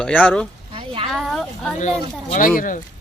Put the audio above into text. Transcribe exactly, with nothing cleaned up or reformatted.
ಯಾರು?